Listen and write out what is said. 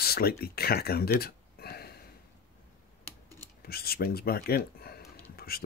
Slightly cack-handed. Push the springs back in. Push the